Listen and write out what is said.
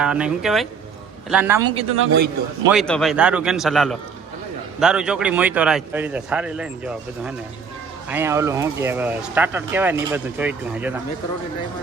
અને શું કહેવાય, એટલે આ નામ શું કીધું તમે? મોહિતો. મોહિતો ભાઈ, દારૂ કેન્સલ. હાલો, દારૂ ચોકડી મોહિતો રાજ. આવી રીતે થાળી લઈને જો આ બધું હે ને, અહીંયા ઓલું શું કે સ્ટાર્ટર કહેવાય ને, એ બધું ચોઈટું હે જોતા. મેક્રોની.